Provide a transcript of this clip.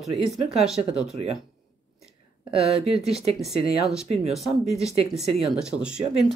Oturuyor. İzmir Karşıyaka'da oturuyor. Bir diş teknisyeni, yanlış bilmiyorsam bir diş teknisyeni yanında çalışıyor. Benim